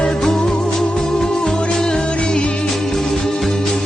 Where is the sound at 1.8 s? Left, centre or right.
Left.